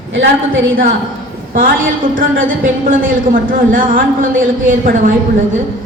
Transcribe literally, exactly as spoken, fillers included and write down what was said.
எல்லாருக்கும் தெரியுதா? பாலியல் குற்றம்ன்றது பெண் குழந்தைகளுக்கு மட்டும் இல்லை, ஆண் குழந்தைகளுக்கு ஏற்பட வாய்ப்புள்ளது.